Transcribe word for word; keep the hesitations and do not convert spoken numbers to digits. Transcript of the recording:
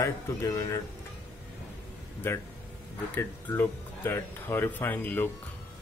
To give it that wicked look, that horrifying look.